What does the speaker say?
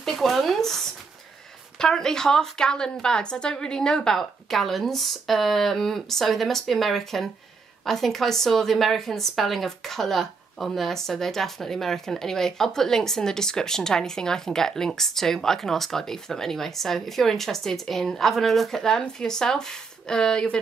Big ones. Apparently half gallon bags. I don't really know about gallons, so they must be American. I think I saw the American spelling of colour on there, so they're definitely American. Anyway, I'll put links in the description to anything I can get links to. I can ask IB for them anyway. So if you're interested in having a look at them for yourself, you'll be